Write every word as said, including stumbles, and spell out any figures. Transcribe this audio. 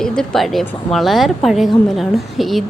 ഇത് പഴയ, വളരെ പഴയ കമ്മലാണ് ഇത്.